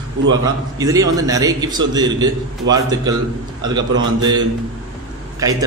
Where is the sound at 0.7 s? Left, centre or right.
Centre.